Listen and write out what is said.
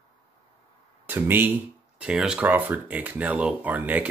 To me, Terence Crawford and Canelo are neck.